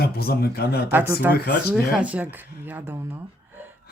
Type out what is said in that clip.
Pozamykane, a tak A tu tak słychać, nie? Słychać, jak jadą, no.